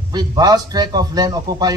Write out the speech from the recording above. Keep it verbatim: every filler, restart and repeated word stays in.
With vast tract of land occupying.